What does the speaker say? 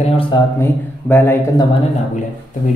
और साथ में बेल आइकन दबाना ना भूलें। तो वीडियो।